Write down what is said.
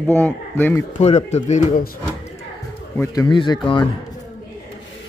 Won't let me put up the videos with the music on.